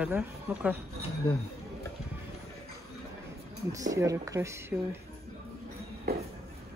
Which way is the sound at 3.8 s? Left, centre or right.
Centre.